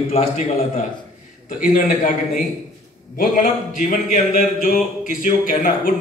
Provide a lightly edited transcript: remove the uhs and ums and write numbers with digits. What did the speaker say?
Plastic वाला था। तो इन्होंने कहा कि नहीं, बहुत मतलब जीवन के अंदर जो किसी को कहना वो।